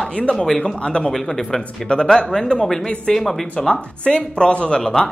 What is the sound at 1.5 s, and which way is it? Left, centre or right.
Speech, left.